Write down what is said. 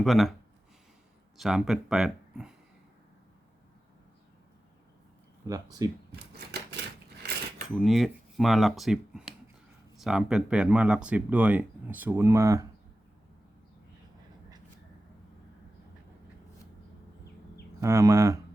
เพื่อนนะ388หลักสิบ ศูนย์นี้มาหลักสิบ388มาหลักสิบด้วยศูนย์มา ห้ามา